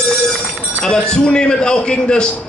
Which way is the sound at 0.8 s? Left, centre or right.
Left.